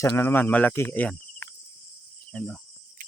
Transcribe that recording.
Isa na naman, malaki. Ayan. Ano.